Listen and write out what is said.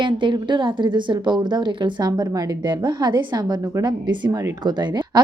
ಅಂತ ಹೇಳ್ಬಿಟ್ಟು ರಾತ್ರಿದು ಸ್ವಲ್ಪ ಹುರಿದವರೆಕಾಳು ಸಾಂಬಾರು ಮಾಡಿದ್ದೆ ಅಲ್ವಾ, ಅದೇ ಸಾಂಬಾರನ್ನು ಕೂಡ ಬಿಸಿ ಮಾಡಿ ಇಟ್ಕೋತಾ ಇದ್ದೆ.